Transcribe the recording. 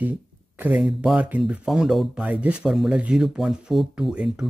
The cranked bar can be found out by this formula 0.42 into